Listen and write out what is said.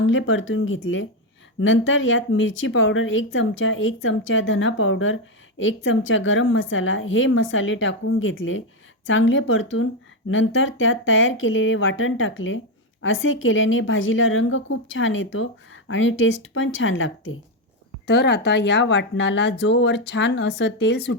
चांगले परतून घेतले. नंतर यात मिरची पावडर 1 चमचा, 1 चमचा धना पावडर, 1 चमचा गरम मसाला हे मसाले टाकून घेतले. चांगले परतून नंतर त्यात तयार केलेले वाटण टाकले. असे केल्याने भाजीला रंग खूप छान येतो आणि टेस्ट पण छान लागते. तर आता या वाटणाला जोवर छान असं तेल सुट.